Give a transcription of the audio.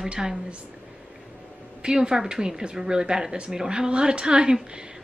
Every time is few and far between because we're really bad at this and we don't have a lot of time.